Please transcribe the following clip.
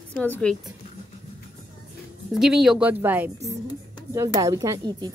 Smells great. It's giving yogurt vibes. Just that we can't eat it.